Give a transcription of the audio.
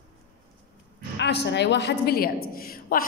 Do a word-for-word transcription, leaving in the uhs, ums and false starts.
عشرة. هاي واحد باليد. واحد.